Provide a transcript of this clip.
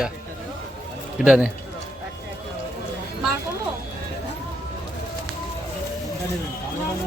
এটা নে। বার করবো?